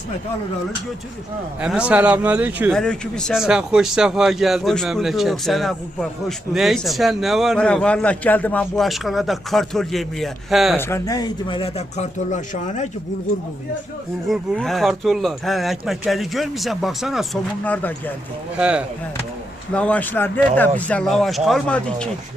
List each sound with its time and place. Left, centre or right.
1.6 s speech: centre
10.8 s speech: centre; by 12.9 s left
14.3 s speech: centre
18.5 s speech: centre